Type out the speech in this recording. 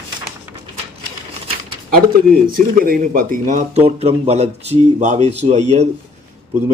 அடுத்தது சிறுகதைன்னு பார்த்தீங்கன்னா தோற்றம் வளர்ச்சி வாவேசு ஐயர், புதுமை.